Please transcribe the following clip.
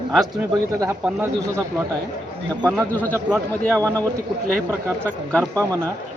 आज तुम्ही बघितलं तर हा 50 दिवसाचा प्लॉट आहे. या 50 दिवसाच्या प्लॉटमध्ये या वाणावरती कुठल्याही प्रकारचा करपा म्हणा.